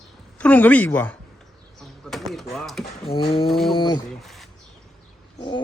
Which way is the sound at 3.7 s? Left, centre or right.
Centre.